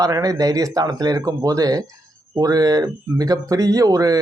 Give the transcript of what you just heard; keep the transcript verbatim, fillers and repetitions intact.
தைரியஸ்தானத்தில் இருக்கும்போது ஒரு மிகப்பெரிய ஒரு.